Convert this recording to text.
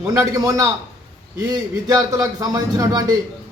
మొన్నటికి మొన్న ఈ విద్యార్థులకు సంబంధించినటువంటి